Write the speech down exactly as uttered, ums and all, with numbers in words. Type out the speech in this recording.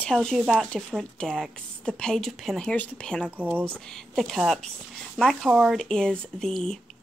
Tells you about different decks. The Page of Pentacles, here's the Pentacles, the Cups. My card is the